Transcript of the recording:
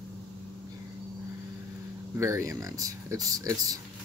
Very immense. It's.